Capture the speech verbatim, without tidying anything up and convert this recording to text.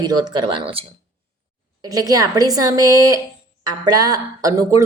વિરોધ કરવાનો છે. એટલે કે આપણી સામે આપણા અનુકૂળ.